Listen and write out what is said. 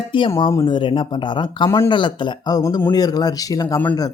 சத்திய மாமுனிவர் என்ன பண்ணுறாராம், கமண்டலத்தில் அவர் வந்து முனிவர்கள்லாம் ரிஷிலாம் கமண்டலத்தில்.